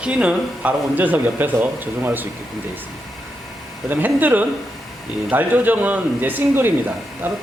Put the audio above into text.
키는 바로 운전석 옆에서 조정할 수 있게끔 되어 있습니다. 그 다음에 핸들은 날 조정은 이제 싱글입니다. 따로.